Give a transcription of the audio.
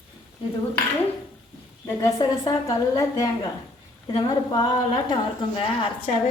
இது ஊற்றிட்டு இந்த கசகசா, கடல, தேங்காய் இதை மாதிரி பாலாட்டம் இருக்குங்க. அரைச்சாவே.